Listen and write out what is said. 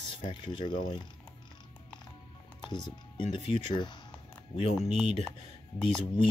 Factories are going. Because in the future, we don't need these.